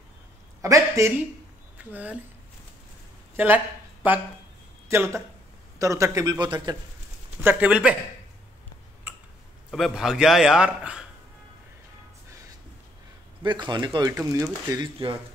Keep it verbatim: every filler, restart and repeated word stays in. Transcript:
अबे तेरी चल हट, भाग, चल उतर उतर उतर टेबल पे उतर, चल उतर टेबल पे। अबे भाग जा यार, अबे खाने का आइटम नहीं है अबे तेरी जात।